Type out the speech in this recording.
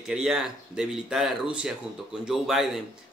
Quería debilitar a Rusia junto con Joe Biden.